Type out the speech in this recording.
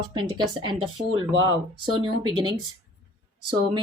Pentacles and the Fool. Wow! So new beginnings. So me.